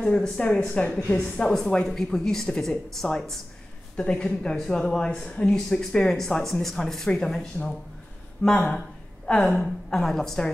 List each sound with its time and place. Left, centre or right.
0.0 s speech: centre
0.9 s speech: centre
3.9 s a woman's voice: centre